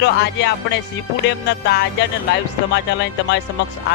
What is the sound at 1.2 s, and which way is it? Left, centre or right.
Music, left.